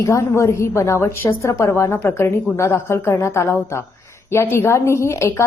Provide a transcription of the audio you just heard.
तिघांवरही बनावट शस्त्र परवाना प्रकरणी गुन्हा दाखल करण्यात आला होता. या तिघांनीही एका